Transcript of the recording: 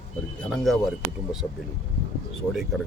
మరి ఘనంగా వారి కుటుంబ సభ్యులు సోడేకర్.